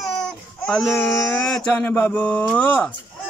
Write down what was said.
Ale, chane babu.